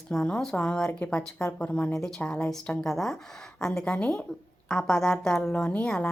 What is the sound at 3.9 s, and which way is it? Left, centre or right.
Speech, left.